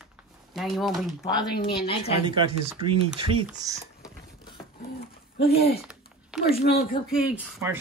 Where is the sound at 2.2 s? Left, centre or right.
Centre.